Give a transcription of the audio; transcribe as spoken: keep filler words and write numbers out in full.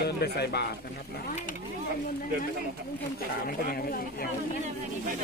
ดินไปใส่บาตรนะครับนะ ขามันเป็นยังไงยัง